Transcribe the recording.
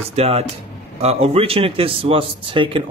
Is that originally this was taken